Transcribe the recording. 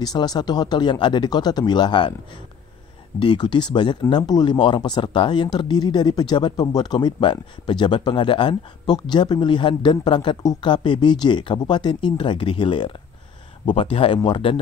Di salah satu hotel yang ada di Kota Tembilahan. Diikuti sebanyak 65 orang peserta yang terdiri dari pejabat pembuat komitmen, pejabat pengadaan, Pokja pemilihan, dan perangkat UKPBJ Kabupaten Indragiri Hilir. Bupati HM Wardan.